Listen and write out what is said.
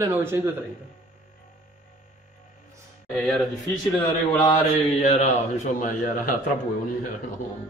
1930. E iera dificile da regolare, iera, insoma, iera trapoloni, iera, no?